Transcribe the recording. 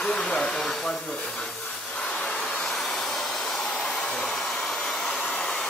Держи, а то упадет.